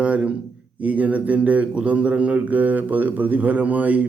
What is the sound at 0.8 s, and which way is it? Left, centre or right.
Speech, right.